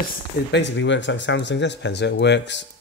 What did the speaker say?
It basically works like Samsung's S Pen, so it works.